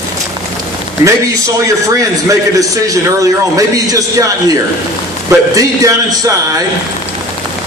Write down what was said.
Maybe you saw your friends make a decision earlier on. Maybe you just got here. But deep down inside,